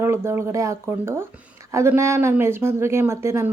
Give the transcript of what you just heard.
ಒಳಗಡೆ ಹಾಕ್ಕೊಂಡು ಅದನ್ನು ನಮ್ಮ ಯಜಮಾನ್ರಿಗೆ ಮತ್ತು ನನ್ನ.